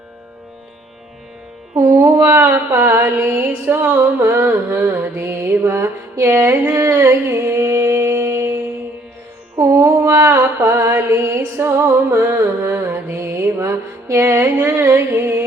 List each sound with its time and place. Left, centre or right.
1.7 s music: right
9.6 s mantra: right